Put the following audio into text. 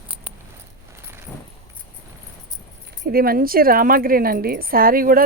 ఇది మంచి రామా గ్రీన్ అండి. శారీ కూడా.